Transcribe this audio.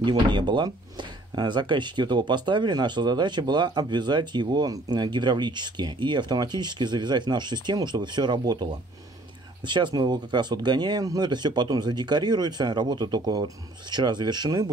Его не было. Заказчики вот его поставили. Наша задача была обвязать его гидравлически и автоматически завязать нашу систему, чтобы все работало. Сейчас мы его как раз вот гоняем. Но это все потом задекорируется. Работа только вот вчера завершены.